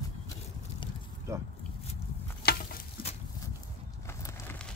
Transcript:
Da.